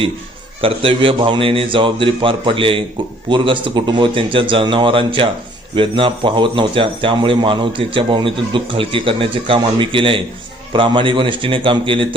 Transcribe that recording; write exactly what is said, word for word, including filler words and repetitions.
कर्तव्य भावनेने जबाबदारी पार पडली आहे. पूरग्रस्त कुटुंब व त्यांच्या जनावरांच्या वेदना पाहवत नव्हत्या. त्यामुळे मानवतेच्या भावनेतून दुःख हलके करण्याचे काम आम्ही केले आहे. प्रामाणिक व निष्ठेने काम केले.